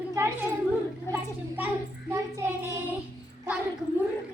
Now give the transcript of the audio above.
கடிச்சது முறுக்கு கடிச்சது கருக்கு கடிச்சேனே, கருக்கு முறுக்கு.